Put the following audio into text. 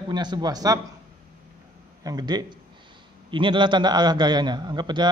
Punya sebuah sub yang gede. Ini adalah tanda arah gayanya. Anggap aja.